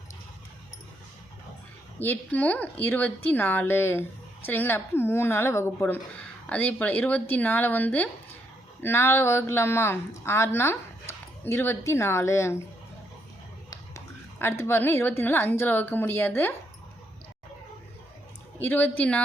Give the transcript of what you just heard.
8 3 24. சரிங்களா? அப்போ 3ஆல் வகுப்படும். அதே போல் 24 வந்து 4 வகுக்கலாமா? 6னா 24. அடுத்து பாருங்கள், 24 5ஆல் வகுக்க முடியாது. 24.